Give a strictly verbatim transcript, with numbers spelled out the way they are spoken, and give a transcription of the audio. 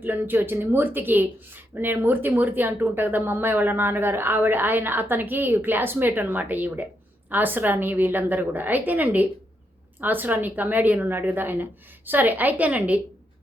నుంచి వచ్చింది. మూర్తికి, నేను మూర్తి మూర్తి అంటూ ఉంటా కదా, మా అమ్మాయి వాళ్ళ నాన్నగారు, ఆవిడ ఆయన అతనికి క్లాస్మేట్ అనమాట ఈవిడ, ఆస్రాని వీళ్ళందరూ కూడా. అయితేనండి, ఆస్రాని కమేడియన్ ఉన్నాడు కదా ఆయన. సరే, అయితేనండి.